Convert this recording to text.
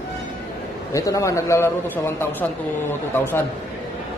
Ito naman, naglalaro to sa 1,000 to 2,000.